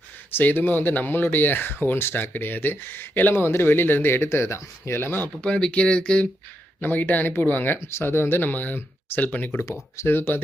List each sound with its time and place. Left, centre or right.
0.3 s speech: left
4.9 s speech: left
5.5 s speech: centre
6.8 s speech: left
7.9 s speech: left
10.1 s speech: left